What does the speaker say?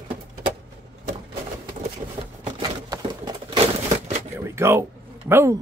Here we go. Boom.